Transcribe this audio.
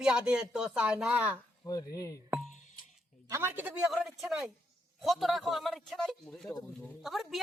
বিয়া দিয়ে তো চায় না। ওরে। আমার কিন্তু বিয়ে করার ইচ্ছা নাই, কত রাখো, আমার ইচ্ছা নাই, আমার বিয়া।